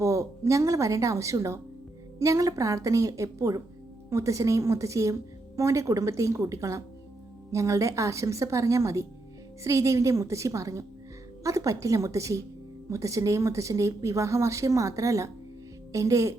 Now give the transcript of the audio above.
അപ്പോൾ ഞങ്ങൾ വരേണ്ട ആവശ്യമുണ്ടോ? ഞങ്ങളുടെ പ്രാർത്ഥനയിൽ എപ്പോഴും മുത്തച്ഛനെയും മുത്തശ്ശിയെയും മോന്റെ കുടുംബത്തെയും കൂട്ടിക്കൊള്ളാം. ഞങ്ങളുടെ ആശംസ പറഞ്ഞാൽ മതി, ശ്രീദേവിന്റെ മുത്തശ്ശി പറഞ്ഞു. അത് പറ്റില്ല മുത്തശ്ശി. മുത്തച്ഛന്റെയും മുത്തച്ഛന്റെയും വിവാഹ വാർഷികം മാത്രമല്ല, എന്റെ